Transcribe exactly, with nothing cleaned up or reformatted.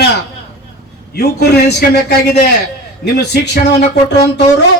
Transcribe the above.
ಯುವಕರು ನೆನೆಸ್ಕೊಬೇಕಾಗಿದೆ. ನಿಮ್ಮ ಶಿಕ್ಷಣವನ್ನು ಕೊಟ್ಟರುವಂತವ್ರು.